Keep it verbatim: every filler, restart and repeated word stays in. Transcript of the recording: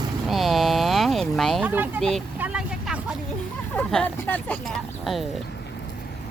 แหมเห็นไหมดุกดิก กำลังจะกลับพอดี เดินเดินเสร็จแล้ว เออ